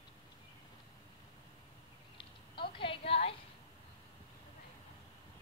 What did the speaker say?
Okay, guys.